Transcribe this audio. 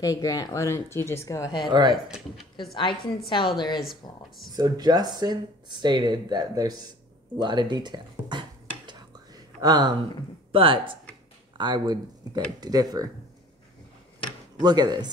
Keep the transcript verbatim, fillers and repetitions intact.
Okay, Grant, why don't you just go ahead? All right. Because I can tell there is flaws. So Justin stated that there's a lot of detail. Um, but I would beg to differ. Look at this.